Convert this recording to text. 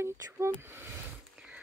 Ничего.